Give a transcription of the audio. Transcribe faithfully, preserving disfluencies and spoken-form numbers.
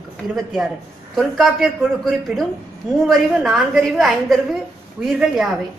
இருபத்தி ஆறு. தொல்காப்பியர் குறிப்பிடும் மூவறிவு, நான்கறிவு, ஐந்தறிவு உயிர்கள் யாவை?